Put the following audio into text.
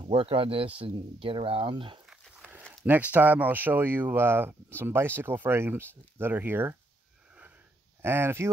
Work on this and get around. Next time I'll show you some bicycle frames that are here and a few